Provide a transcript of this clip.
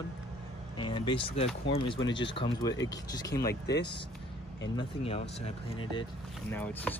And basically a corm is when it just comes with, it just came like this and nothing else, and I planted it and now it's just